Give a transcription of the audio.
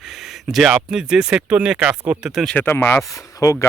যে আপনি যে সেক্টর নিয়ে কাজ করতেছেন সেটা মাছ হোক,